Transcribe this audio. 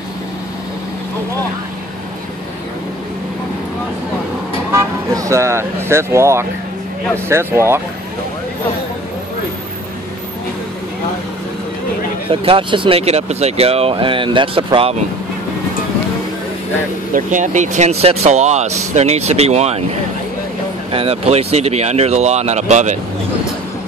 This says walk. It says walk. The cops just make it up as they go, and that's the problem. There can't be 10 sets of laws. There needs to be one. And the police need to be under the law, not above it.